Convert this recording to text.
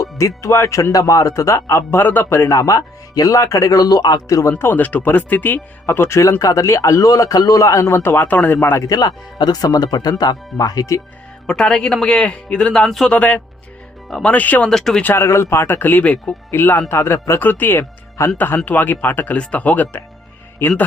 ದಿತ್ವಾ ಚಂಡಮಾರುತದ ಅಬ್ಬರದ ಪರಿಣಾಮ ಎಲ್ಲ ಕಡೆಗಳಲ್ಲೂ ಆಗ್ತಿರುವಂಥ ಒಂದಷ್ಟು ಪರಿಸ್ಥಿತಿ ಅಥವಾ ಶ್ರೀಲಂಕಾದಲ್ಲಿ ಅಲ್ಲೋಲ ಕಲ್ಲೋಲ ಅನ್ನುವಂಥ ವಾತಾವರಣ ನಿರ್ಮಾಣ ಆಗಿದೆಯಲ್ಲ, ಅದಕ್ಕೆ ಸಂಬಂಧಪಟ್ಟಂತ ಮಾಹಿತಿ. ಒಟ್ಟಾರೆಯಾಗಿ ನಮಗೆ ಇದರಿಂದ ಅನ್ಸೋದದೇ, ಮನುಷ್ಯ ಒಂದಷ್ಟು ವಿಚಾರಗಳಲ್ಲಿ ಪಾಠ ಕಲಿಬೇಕು. ಇಲ್ಲ ಅಂತಾದರೆ ಪ್ರಕೃತಿಯೇ ಹಂತ ಹಂತವಾಗಿ ಪಾಠ ಕಲಿಸ್ತಾ ಹೋಗುತ್ತೆ. ಇಂತಹ.